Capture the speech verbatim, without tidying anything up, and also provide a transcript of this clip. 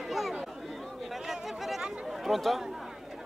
Pronta?